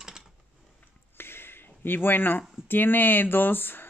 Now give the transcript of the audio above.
Y bueno, tiene dos.